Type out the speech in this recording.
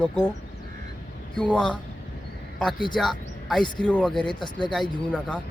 नको किंवा बाकीच्या आईस्क्रीम वगैरे तसलं काही घेऊ नका.